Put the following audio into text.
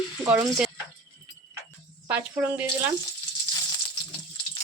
গরম তেল, পাঁচ ফোড়ন দিয়ে দিলাম।